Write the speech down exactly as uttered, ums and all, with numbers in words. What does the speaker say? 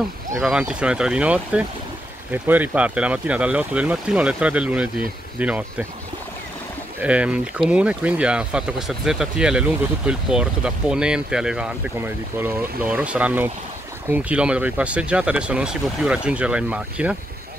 E va avanti fino alle tre di notte e poi riparte la mattina dalle otto del mattino alle tre del lunedì di notte. Ehm, il comune quindi ha fatto questa Z T L lungo tutto il porto, da ponente a levante, come dicono loro. Saranno un chilometro di passeggiata, adesso non si può più raggiungerla in macchina.